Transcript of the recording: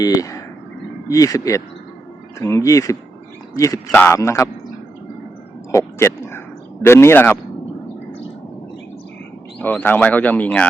21 ถึง 20 23 นะครับ 6 7 เดือนนี้แหละครับ ก็ทางวัดเขาจะมีงาน